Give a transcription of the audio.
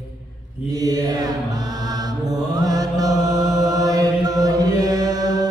Yie maaih muoz-doic gorx-youz